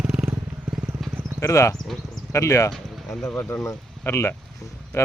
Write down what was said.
வருதா? வரலையா? அந்த பாட்டு ஒன்று வரல.